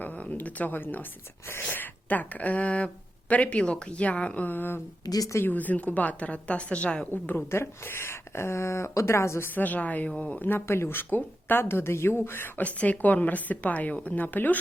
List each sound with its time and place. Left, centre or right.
0.0 s speech: left
5.0 s a woman's voice: left
5.5 s speech: left
7.1 s speech: left
9.5 s speech: left
10.7 s a woman's voice: left
12.6 s speech: left